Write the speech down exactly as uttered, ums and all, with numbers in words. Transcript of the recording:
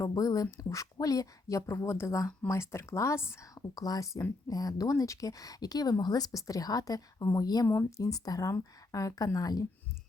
Робили у школі. Я проводила майстер-клас у класі донечки, який ви могли спостерігати в моєму інстаграм-каналі.